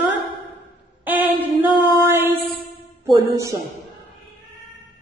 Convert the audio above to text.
And noise pollution.